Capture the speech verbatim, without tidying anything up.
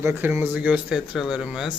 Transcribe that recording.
Burada kırmızı göz tetralarımız.